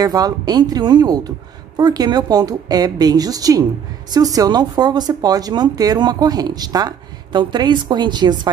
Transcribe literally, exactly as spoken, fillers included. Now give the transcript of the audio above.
Intervalo entre um e outro, porque meu ponto é bem justinho. Se o seu não for, você pode manter uma corrente, tá? Então, três correntinhas faz.